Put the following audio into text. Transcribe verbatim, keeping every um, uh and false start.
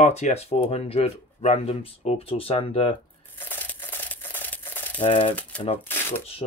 R T S four hundred random orbital sander, uh, and I've got some.